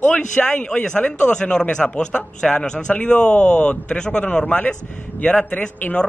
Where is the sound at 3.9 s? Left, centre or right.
Left.